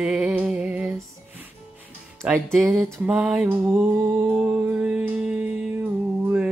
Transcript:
I did it my way.